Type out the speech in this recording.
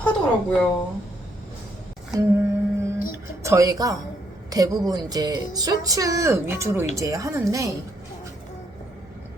하더라고요. 저희가 대부분 이제 쇼츠 위주로 이제 하는데.